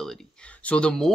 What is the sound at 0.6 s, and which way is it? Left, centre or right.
Speech, left.